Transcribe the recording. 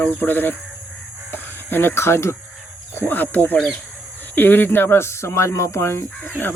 પડે, એને ખાધ આપવો પડે. એવી રીતના આપણા સમાજમાં પણ.